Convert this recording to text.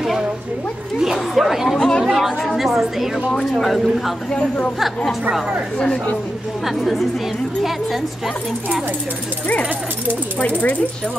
Yes, there are individual dogs, and this is the airport's program called the Pup Patrol. Pup stand for Pets Unstressing Passengers. Like British?